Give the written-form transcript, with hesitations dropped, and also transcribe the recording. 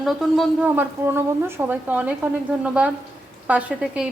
নতুন বন্ধু, আমার পুরনো বন্ধু, সবাইকে অনেক অনেক ধন্যবাদ পাশে থেকে।